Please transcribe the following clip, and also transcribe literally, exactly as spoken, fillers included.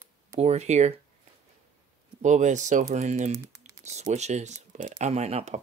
Board here. A little bit of silver in them switches, but I might not pop.